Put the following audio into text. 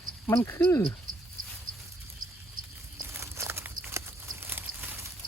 มันคือ